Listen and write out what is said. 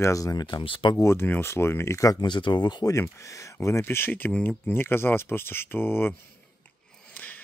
Связанными там с погодными условиями, и как мы из этого выходим, вы напишите. Мне казалось просто, что